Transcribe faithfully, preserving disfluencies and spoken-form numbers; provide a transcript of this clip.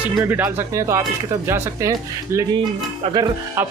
में भी डाल सकते हैं, तो आप इसकी तरफ जा सकते हैं। लेकिन अगर आप।